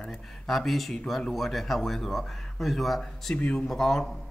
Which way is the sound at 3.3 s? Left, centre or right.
Centre.